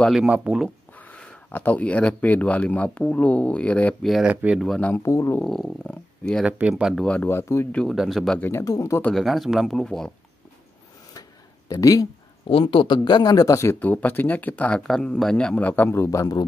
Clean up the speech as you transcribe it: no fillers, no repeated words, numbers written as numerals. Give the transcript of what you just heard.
250 atau IRFP 250, IRFP 260, IRFP 4227 dan sebagainya, itu untuk tegangan 90 volt. Jadi untuk tegangan di atas itu pastinya kita akan banyak melakukan perubahan-perubahan.